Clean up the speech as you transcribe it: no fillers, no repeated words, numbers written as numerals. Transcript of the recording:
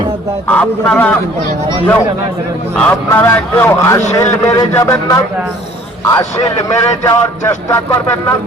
আপনারা কেউ আসিল মেরে যাবেন না, আসিল মেরে যাওয়ার চেষ্টা করবেন না।